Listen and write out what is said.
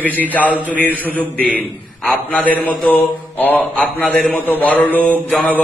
বেশি চাল চুরির সুযোগ দিন। আপনাদের মতো বড়লোক জনগণ।